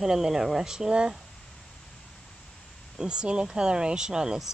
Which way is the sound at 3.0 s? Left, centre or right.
Right.